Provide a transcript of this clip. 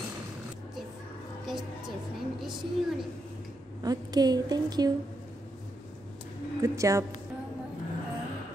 Because different is unique. Okay, thank you. Good job.